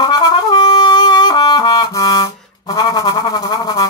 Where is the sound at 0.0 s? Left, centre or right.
Centre.